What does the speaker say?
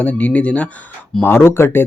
ನಿನ್ನೆ ದಿನ ಮಾರುಕಟ್ಟೆ.